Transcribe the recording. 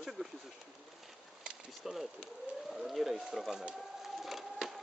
Czego się zastrzelił? Z pistoletu, ale nie rejestrowanego.